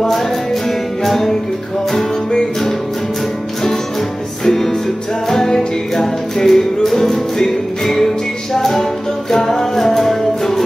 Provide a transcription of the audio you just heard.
ไว้ยังไงก็คงไม่อยู่ แต่สิ่งสุดท้ายที่อยากให้รู้สิ่งเดียวที่ฉันต้องการ